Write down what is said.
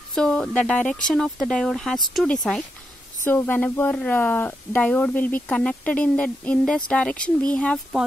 So the direction of the diode has to decide. So whenever diode will be connected in this direction, we have